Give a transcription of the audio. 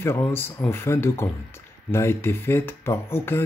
Différence en fin de compte n'a été faite par aucun.